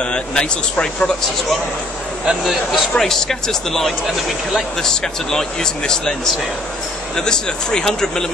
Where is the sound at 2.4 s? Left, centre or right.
Centre.